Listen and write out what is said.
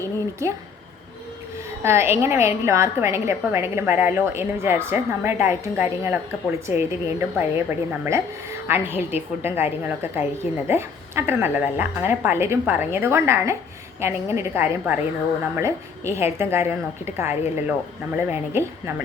ഇനി എനിക്ക് എങ്ങനെ വേണമെങ്കിലും ആർക്ക് വേണമെങ്കിലും എപ്പോൾ വേണമെങ്കിലും വരാമല്ലോ എന്ന് വിചാരിച്ച് നമ്മുടെ ഡയറ്റും കാര്യങ്ങളൊക്കെ പൊളിച്ചെഴുതി വീണ്ടും പഴയപടി നമ്മൾ അൺഹെൽത്തി ഫുഡും കാര്യങ്ങളൊക്കെ കഴിക്കുന്നത് അത്ര നല്ലതല്ല. അങ്ങനെ പലരും പറഞ്ഞത് കൊണ്ടാണ് ഞാൻ ഇങ്ങനൊരു കാര്യം പറയുന്നത്. നമ്മൾ ഈ ഹെൽത്തും കാര്യവും നോക്കിയിട്ട് കാര്യമില്ലല്ലോ, നമ്മൾ വേണമെങ്കിൽ നമ്മൾ.